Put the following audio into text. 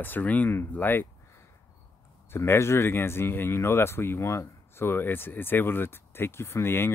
Serene light to measure it against, and you know that's what you want. So it's able to take you from the anger.